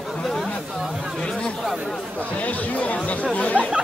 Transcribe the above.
На 11 годину сесію обласної.